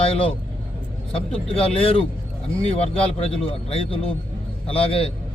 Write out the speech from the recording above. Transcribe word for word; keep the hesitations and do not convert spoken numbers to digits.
స్థాయిలో సంతృప్తిగా లేరు అన్ని వర్గాల ప్రజలు, రైతులు, అలాగే.